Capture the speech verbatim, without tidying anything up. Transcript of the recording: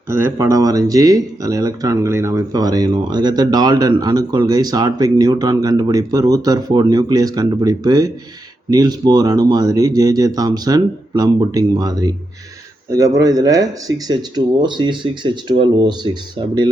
அதை படம் வரைஞ்சி அதில் எலக்ட்ரான்களின் அமைப்பை வரையணும். அதுக்கடுத்து டால்டன் அணுக்கொள்கை, சாட்விக் நியூட்ரான் கண்டுபிடிப்பு, ரூத்தர்ஃபோர்ட் நியூக்ளியஸ் கண்டுபிடிப்பு, நீல்ஸ் போர் அணு மாதிரி, J J Thomson plum pudding மாதிரி. அதுக்கப்புறம் இதில் six H two O, C six H twelve O six அப்படி.